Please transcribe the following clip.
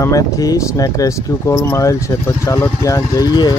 સામેથી snake rescue call મળેલ છે, તો ચાલો ત્યાં જઈએ.